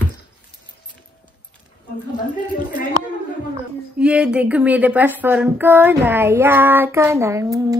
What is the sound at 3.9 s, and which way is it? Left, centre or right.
Female singing, centre.